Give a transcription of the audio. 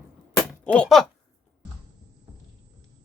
어? 아!